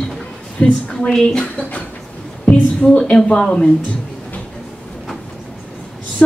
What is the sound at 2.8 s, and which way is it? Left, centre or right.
Speech, centre.